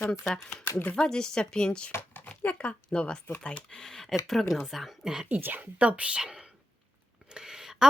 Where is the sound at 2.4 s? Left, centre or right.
Left; by 5.3 s centre.